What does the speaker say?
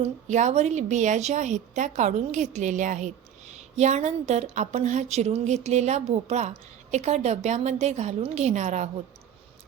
यावरील बिया ज्या आहेत त्या काढून घेतलेल्या आहेत. यानंतर आपण हा चिरून घेतलेला भोपळा एका डब्यामध्ये घालून घेणार आहोत.